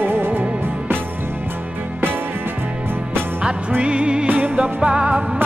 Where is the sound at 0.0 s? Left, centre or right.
Right.